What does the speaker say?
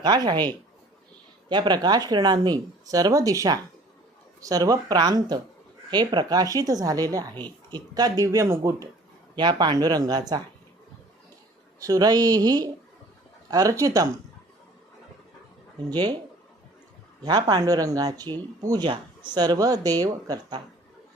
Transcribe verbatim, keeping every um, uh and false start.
प्रकाश आहे, त्या प्रकाश किरणांनी सर्व दिशा, सर्व प्रांत हे प्रकाशित झालेले आहे. इतका दिव्य मुकुट या पांडुरंगाचा आहे. सुरैही अर्चितम म्हणजे ह्या पांडुरंगाची पूजा सर्व देव करतात.